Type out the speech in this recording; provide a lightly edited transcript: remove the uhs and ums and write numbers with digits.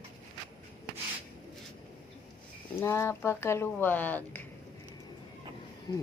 Napakaluwag.